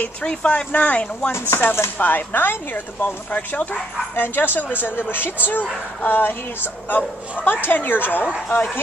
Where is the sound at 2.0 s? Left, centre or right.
Left.